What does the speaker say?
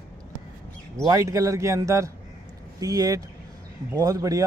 White colour के अंदर T8 बहुत बढ़िया।